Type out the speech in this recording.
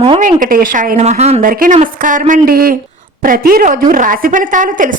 వెంకటేశాయ నమః. అందరికీ నమస్కారం అండి. ప్రతిరోజు రాశి ఫలితాలు.